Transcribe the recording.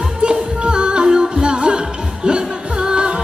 จริงพ่อลูกหล่อ เลยมาขอ